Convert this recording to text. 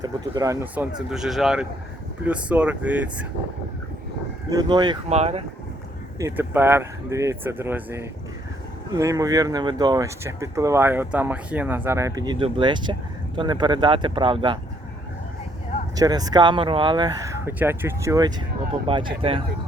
Бо тут реально сонце дуже жарить. Плюс 40, дивіться. Ні одної хмари. І тепер, дивіться, друзі, неймовірне видовище. Підпливає ота махіна, зараз я підійду ближче. То не передати, правда, через камеру, але хоча чуть-чуть ви побачите.